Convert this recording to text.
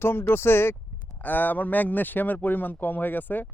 প্রথম ডোসে আমার ম্যাগনেসিয়ামের পরিমাণ কম হয়ে গেছে।